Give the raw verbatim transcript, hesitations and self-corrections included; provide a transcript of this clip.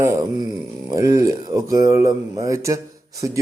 ഒക്കെയുള്ള മികച്ച.